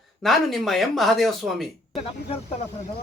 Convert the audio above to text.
ನಾನು ನಿಮ್ಮ ಎಂ ಮಹಾದೇವಸ್ವಾಮಿ. ನಮ್ಗೆ ಸೇರುತ್ತಲ್ಲ ಸರ್.